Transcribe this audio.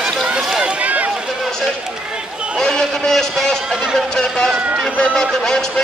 Royer de Meerspaas en die komt twee paas. Timo Mak een hoog.